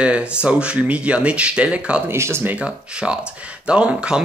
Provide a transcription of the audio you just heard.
Social Media nicht stellen kann, dann ist das mega schade. Darum kann